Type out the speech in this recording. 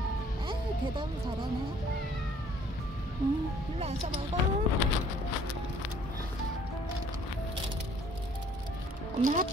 아유, 대답을 잘하네. 응, 일로 와서 먹어. 엄마.